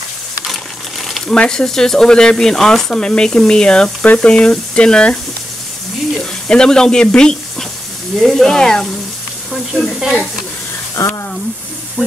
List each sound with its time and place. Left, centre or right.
1.0 s speech: centre
6.4 s speech: centre
9.5 s sizzle: centre
11.0 s speech: left